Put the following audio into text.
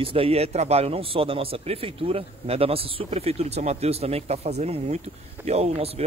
Isso daí é trabalho não só da nossa prefeitura, né, da nossa subprefeitura de São Mateus também, que está fazendo muito, e ao nosso